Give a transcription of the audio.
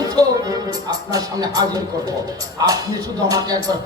আপনার সামনে হাজির করব। আপনি শুধু আমাকে একবার।